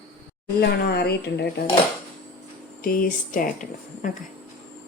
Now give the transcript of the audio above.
നല്ലോണം ആറിയിട്ടുണ്ട് കേട്ടോ. അത് ടേസ്റ്റായിട്ടുള്ള. ഓക്കെ.